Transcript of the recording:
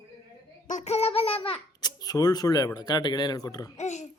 ಬಕಲ ಬಲವ. ಸುಳ್ಳು ಸುಳ್ಳು ಹೇಳ್ಬೇಡ, ಕರೆಕ್ಟಾಗಿ ಏನು ಹೇಳ್ಕೊಟ್ರು?